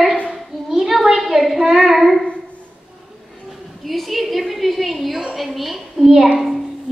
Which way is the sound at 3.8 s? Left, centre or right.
Centre.